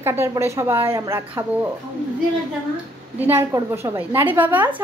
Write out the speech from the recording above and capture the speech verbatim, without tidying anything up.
কাটার পরে সবাই আমরা খাবো, ডিনার করব সবাই। না রে বাবা।